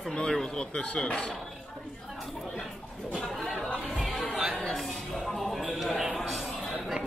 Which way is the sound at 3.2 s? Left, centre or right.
Centre.